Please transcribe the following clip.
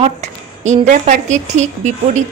ইন্দিরা পার্কের ঠিক বিপরীত।